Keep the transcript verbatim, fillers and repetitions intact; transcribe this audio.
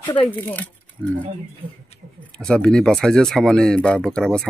Kwrwi bini. Acha bini basai je samani ba bwkra.